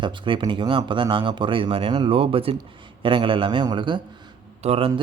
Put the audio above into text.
Subscribe பண்ணிக்கோங்க. அப்போ தான் நாங்கள் போடுற இது மாதிரியான லோ பட்ஜெட் இடங்கள் எல்லாமே உங்களுக்கு தொடர்ந்து.